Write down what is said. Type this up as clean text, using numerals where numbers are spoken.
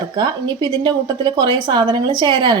ഇനിയിപ്പോൾ ഇതിന്റെ കൂട്ടത്തിൽ കുറേ സാധനങ്ങൾ ചേരാനുണ്ട്.